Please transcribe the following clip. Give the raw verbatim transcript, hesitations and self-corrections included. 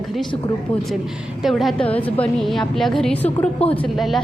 घरी सुखरूप पोहोचेल. तेवढ्यातच बनी आपल्या घरी सुखरूप पोहोचलेला.